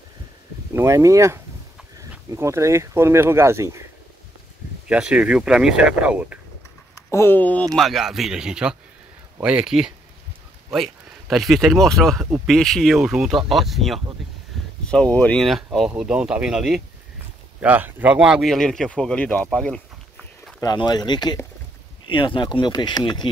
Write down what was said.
Não é minha. Encontrei, foi no mesmo lugarzinho. Já serviu pra mim, serve pra outro. Ô, maravilha, gente, ó. Olha aqui. Olha. Tá difícil até de mostrar o peixe e eu junto, ó. Assim, ó. Só o ourinho, né? Ó, o Dão tá vindo ali. Já joga uma aguinha ali no que é fogo ali, Dão. Apaga ele pra nós ali que nós comer o peixinho aqui.